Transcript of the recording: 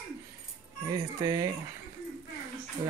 Este.